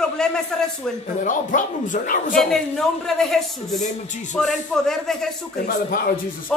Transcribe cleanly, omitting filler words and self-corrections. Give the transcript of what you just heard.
Problema es resuelto. And that all problems are now resolved. En el nombre de Jesús. In the name of Jesus. Por el poder de Jesucristo. And by the power of Jesus.